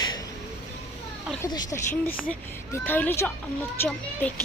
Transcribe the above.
Arkadaşlar, şimdi size detaylıca anlatacağım. Bekleyin.